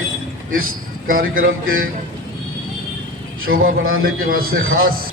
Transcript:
इस कार्यक्रम के शोभा बढ़ाने के वास्ते ख़ास।